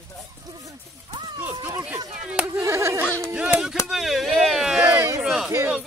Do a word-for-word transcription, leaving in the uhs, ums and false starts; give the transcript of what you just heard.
Good, double kick. Yeah, you can do it. Yeah, Yay, so cute.